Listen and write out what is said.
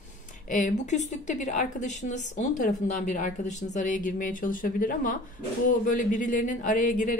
Bu küslükte bir arkadaşınız, onun tarafından bir arkadaşınız araya girmeye çalışabilir ama bu böyle birilerinin araya girerek